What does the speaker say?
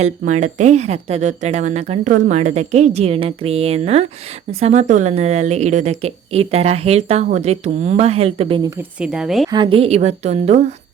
Help ಮಾಡುತ್ತೆ, ರಕ್ತದೊತ್ತಡವನ್ನು control ಮಾಡೋದಕ್ಕೆ, ಜೀರ್ಣಕ್ರಿಯೆಯನ್ನು ಸಮತೋಲನದಲ್ಲಿ ಇಡೋದಕ್ಕೆ. ಈ ಥರ ಹೇಳ್ತಾ ಹೋದರೆ ತುಂಬ ಹೆಲ್ತ್ ಬೆನಿಫಿಟ್ಸ್ ಇದ್ದಾವೆ. ಹಾಗೆ ಇವತ್ತೊಂದು.